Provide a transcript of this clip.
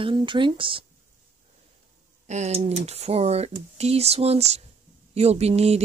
Drinks. And for these ones, you'll be needing